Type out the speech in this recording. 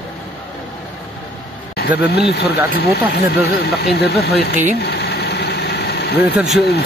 دابا ملي تفرقعت البوطه حنا باقيين دابا فايقين، بغينا.